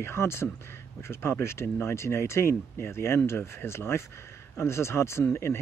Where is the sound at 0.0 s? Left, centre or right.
Left.